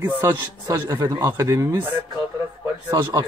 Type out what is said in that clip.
Saç efendim akademimiz. Saç.